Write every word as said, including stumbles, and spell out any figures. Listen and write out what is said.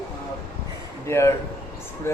Dear students.